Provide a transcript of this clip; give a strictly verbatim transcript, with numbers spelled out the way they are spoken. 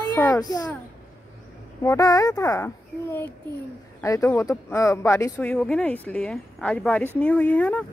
फर्श वाटर आया था एक दिन। अरे तो वो तो बारिश हुई होगी ना, इसलिए आज बारिश नहीं हुई है ना।